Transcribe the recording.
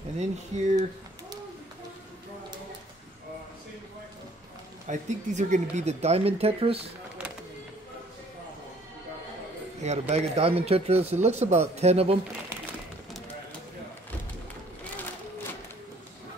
And in here, I think these are going to be the diamond tetras. I got a bag of diamond tetras. It looks about 10 of them.